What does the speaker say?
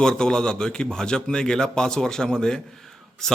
वर्तवला जातोय की भाजपने गेल्या 5 वर्षामध्ये.